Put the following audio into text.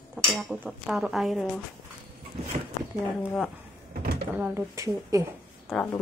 Tapi aku taruh air ya, biar enggak terlalu.